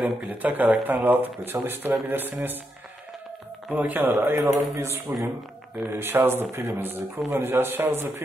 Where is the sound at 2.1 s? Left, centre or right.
Right.